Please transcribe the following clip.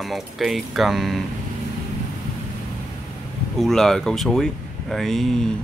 Một cây cần UL câu suối. Đấy.